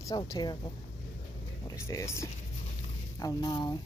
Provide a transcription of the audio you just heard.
So terrible. What is this? Oh no.